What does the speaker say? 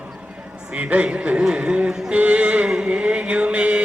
சிதைந்து தேயுமே.